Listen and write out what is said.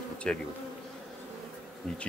Вытягивать.